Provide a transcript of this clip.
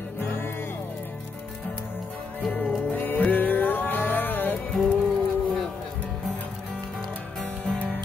Me go where I go.